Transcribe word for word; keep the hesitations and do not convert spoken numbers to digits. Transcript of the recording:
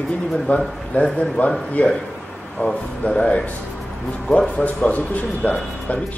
Within even one, less than one year of the riots, we've got first prosecutions done, conviction.